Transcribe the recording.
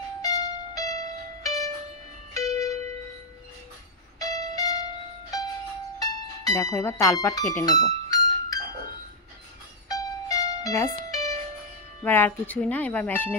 দেখো এবার তালপাট কেটে নেব। ব্যাস, এবার আর কিছুই না, এবার মেশিনে।